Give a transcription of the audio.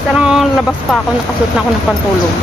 Anong labas pa ako, nakasuot na ako ng pantulog.